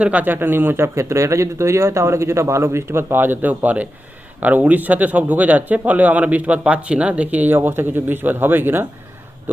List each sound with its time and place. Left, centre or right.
0.0 s speech: right